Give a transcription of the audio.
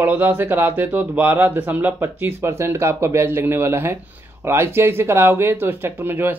बड़ौदा से कराते तो 12.25% का आपका ब्याज लगने वाला है। और ICICI से कराओगे तो इस ट्रैक्टर में जो है।